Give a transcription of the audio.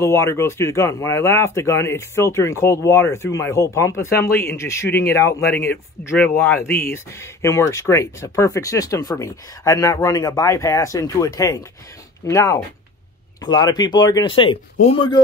The water goes through the gun. When I let off the gun, it's filtering cold water through my whole pump assembly and just shooting it out and letting it dribble out of these, and works great. It's a perfect system for me. I'm not running a bypass into a tank. Now, a lot of people are going to say, oh my God,